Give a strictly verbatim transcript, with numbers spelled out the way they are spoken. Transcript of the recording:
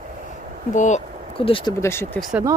Бо куди ж ти будеш йти? Все одно.